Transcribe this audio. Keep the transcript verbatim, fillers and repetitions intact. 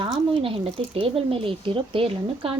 ರಾಮುವಿನ ಹೆಂಡತಿ ಟೇಬಲ್ ಮೇಲೆ ಇಟ್ಟಿರೋ ಪೇರ್ಲನ್ನು.